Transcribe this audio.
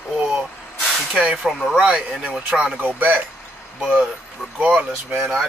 Or he came from the right and then was trying to go back. But regardless, man, I